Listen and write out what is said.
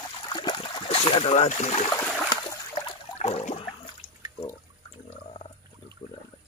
Masih ada lagi tuh. Tuh. Tuh.